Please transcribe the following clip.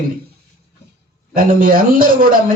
నన్ను మీ అందరూ కూడా.